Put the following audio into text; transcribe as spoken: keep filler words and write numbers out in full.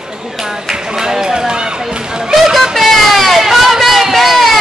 Així que, que m'agrada la feina. Vinga, Pep! Molt bé, Pep!